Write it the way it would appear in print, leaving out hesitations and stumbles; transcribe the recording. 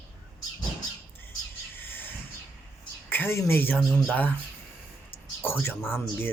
Köy meydanında kocaman bir